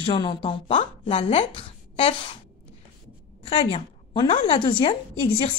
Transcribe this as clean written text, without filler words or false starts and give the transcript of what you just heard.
Je n'entends pas la lettre F. Très bien. On a la deuxième exercice.